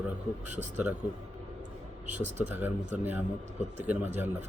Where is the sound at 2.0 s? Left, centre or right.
Right.